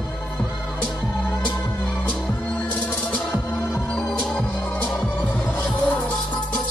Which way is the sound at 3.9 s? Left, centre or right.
Centre.